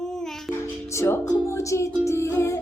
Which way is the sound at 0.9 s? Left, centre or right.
Left.